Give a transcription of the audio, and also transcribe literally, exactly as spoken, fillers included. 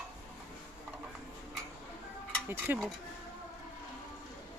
Il est très beau.